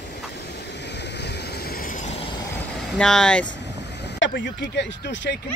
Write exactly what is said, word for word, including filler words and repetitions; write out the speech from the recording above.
Nice. Yeah, but you keep getting still shaking.